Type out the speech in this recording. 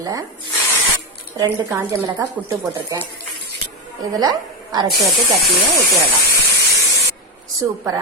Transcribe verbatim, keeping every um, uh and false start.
ரெண்டு காஞ்ச மிளகாய் புட்டு போட்டிருக்கேன். இதில் அரைச்சி வச்ச சட்னியை ஊற்றிடலாம். சூப்பராக.